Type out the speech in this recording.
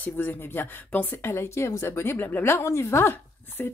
Si vous aimez bien, pensez à liker, à vous abonner, blablabla, on y va. C'est